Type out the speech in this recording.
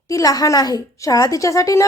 ती लहान आहे, शाळा तिच्यासाठी.